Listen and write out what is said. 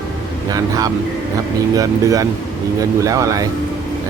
งานทำนะครับมีเงินเดือนมีเงินอยู่แล้วอะไร